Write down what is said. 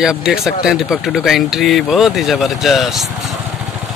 आप देख सकते हैं दीपक टुडू का एंट्री बहुत ही जबरदस्त।